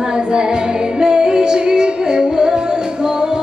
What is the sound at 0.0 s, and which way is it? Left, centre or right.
Music, right.